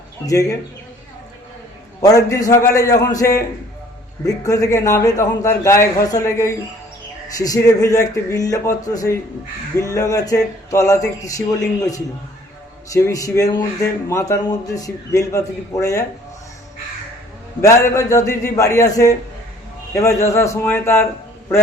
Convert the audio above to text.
জেগে। পরের দিন সকালে যখন সে বৃক্ষ থেকে নামে তখন তার গায়ে ঘষা লেগে ওই শিশিরে ভেজা একটি বিল্লপত্র, সেই বিল্ল গাছের তলাতে একটি শিবলিঙ্গ ছিল, সে শিবের মধ্যে মাথার মধ্যে বেলপাতাটি পড়ে যায়। ব্যাস, এবার যথারীতি বাড়ি আসে। এবার যথাসময়ে তার।